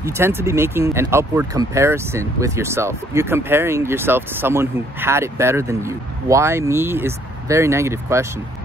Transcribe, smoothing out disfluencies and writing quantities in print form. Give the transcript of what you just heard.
You tend to be making an upward comparison with yourself. You're comparing yourself to someone who had it better than you. Why me is a very negative question.